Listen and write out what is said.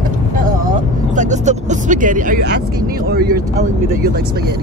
Oo. Sa gusto mo spaghetti? Are you asking me or you're telling me that you like spaghetti?